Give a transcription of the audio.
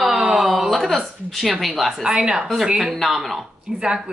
Oh, look at those champagne glasses. I know. Those are phenomenal. Exactly.